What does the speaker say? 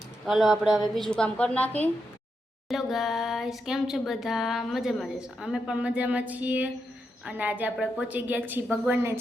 ચાલો, આપણે હવે બીજું કામ કરી નાખી. હેલો ગાઈસ, કેમ છો બધા? મજામાં જશો? અમે પણ મજામાં છીએ અને આજે આપણે પહોંચી ગયા છીએ ભગવાનને.